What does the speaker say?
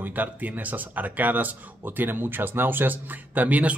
Vomitar, tiene esas arcadas o tiene muchas náuseas. También es